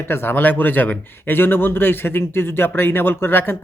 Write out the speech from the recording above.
একটা ঝামেলায় পড়ে যাবেন। এই জন্য বন্ধুরা, এই সেটিংটি যদি আপনারা ইনেবল করে রাখেন।